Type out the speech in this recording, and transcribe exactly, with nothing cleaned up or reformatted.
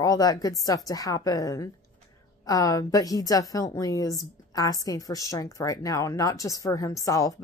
All that good stuff to happen. Um, but he definitely is asking for strength right now, not just for himself,